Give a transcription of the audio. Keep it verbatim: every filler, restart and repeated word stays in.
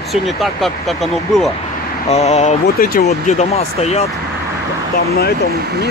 Все не так, как, как оно было. А, вот эти вот, где дома стоят, там на этом месте.